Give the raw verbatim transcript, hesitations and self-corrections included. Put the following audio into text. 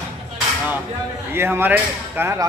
हाँ, ये हमारे कहाँ?